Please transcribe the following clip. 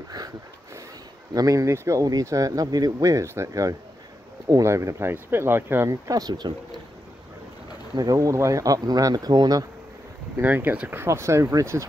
I mean, it's got all these lovely little weirs that go all over the place. A bit like Castleton. They go all the way up and around the corner. You know, you get to cross over it as